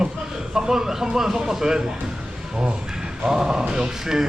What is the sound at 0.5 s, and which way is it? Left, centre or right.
A man's voice, centre.